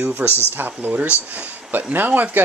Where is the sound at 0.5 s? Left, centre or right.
Right.